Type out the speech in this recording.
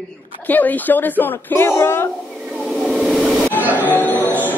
Can't really show this on the camera.